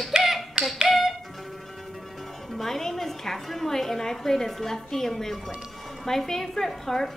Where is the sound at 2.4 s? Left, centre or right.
Centre.